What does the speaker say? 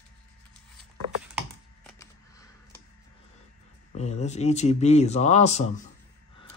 Man, this ETB is awesome.